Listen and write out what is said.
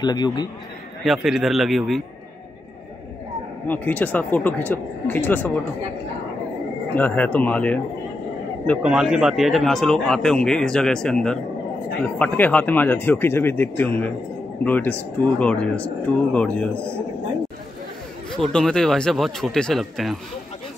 लगी होगी या फिर इधर लगी होगी। हाँ खींचो सब फोटो, खींचो, खींच लो सब फोटो। यार है तो माल है। देखो कमाल की बात यह है, जब यहाँ से लोग आते होंगे इस जगह से अंदर तो फटके हाथ में आ जाती होगी जब ये देखते होंगे। Bro it is too gorgeous, too gorgeous. Photo में तो ये भाई साहब बहुत छोटे से लगते हैं।